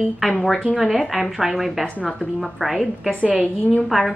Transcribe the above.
I'm working on it. I'm trying my best not to be ma-pride. Kasi yun yung parang